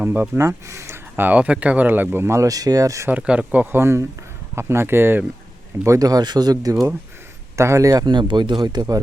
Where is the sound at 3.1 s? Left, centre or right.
Centre.